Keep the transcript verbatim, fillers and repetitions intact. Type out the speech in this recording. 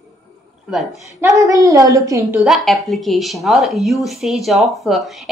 Well, now we will uh, look into the application or usage of uh,